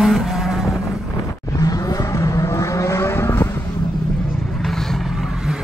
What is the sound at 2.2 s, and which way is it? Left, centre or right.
Vehicle, left.